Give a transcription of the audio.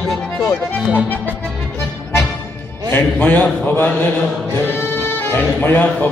לרקוד עכשיו. אין כמו יפו בלילות, אין כמו יפו.